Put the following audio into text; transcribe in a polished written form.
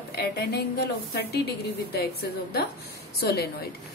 At an angle of 30 degree with the axis of the solenoid.